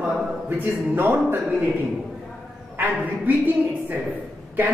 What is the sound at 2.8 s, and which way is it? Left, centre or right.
A woman's voice, right.